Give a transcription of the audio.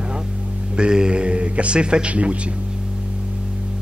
בכספת של נימוסים.